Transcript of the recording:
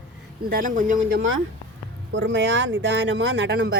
இருந்தாலும் கொஞ்சம் கொஞ்சமாக பொறுமையாக நிதானமாக நடணும்.